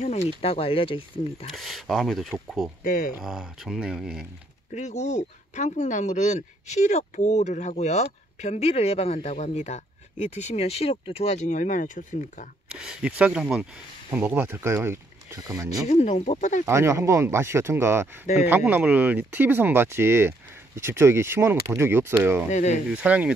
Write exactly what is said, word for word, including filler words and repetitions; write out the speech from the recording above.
효능이 있다고 알려져 있습니다. 아무래도 좋고. 네. 아, 좋네요. 예. 그리고 방풍나물은 시력 보호를 하고요. 변비를 예방한다고 합니다. 이 드시면 시력도 좋아지니 얼마나 좋습니까? 잎사귀를 한번, 한번 먹어봐도 될까요? 잠깐만요. 지금 너무 뻣뻣할 텐데. 아니요, 한번 맛이 어떤가. 네. 방풍나물을 티비에서만 봤지 직접 이게 심어놓은 거 본 적이 없어요. 네네. 사장님이.